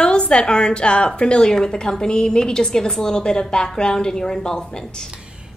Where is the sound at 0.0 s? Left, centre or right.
Left.